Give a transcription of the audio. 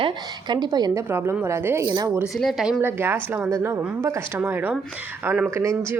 கண்டிப்பாக எந்த ப்ராப்ளமும் வராது. ஏன்னா ஒரு சில டைமில் கேஸ்லாம் வந்ததுன்னா ரொம்ப கஷ்டமாயிடும். நமக்கு நெஞ்சு.